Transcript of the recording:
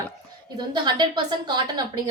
இது வந்து 100% காட்டன் அப்படிங்கிற.